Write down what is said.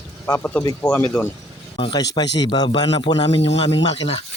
Papatubig po kami doon. Mga ka-spicy, baba na po namin yung aming makina.